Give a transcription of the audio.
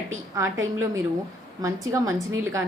ఆ టైంలో మీరు మంచిగా మంచినీళ్ళు కానీ.